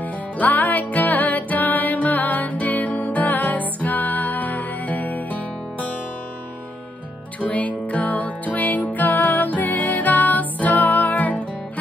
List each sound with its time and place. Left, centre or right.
0.0 s music: left
7.3 s music: left